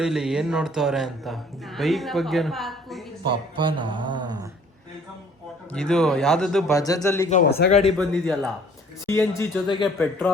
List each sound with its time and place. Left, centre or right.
0.0 s a man's voice: centre
3.2 s speech: centre
5.7 s a man's voice: centre
7.3 s speech: left
7.9 s a man's voice: centre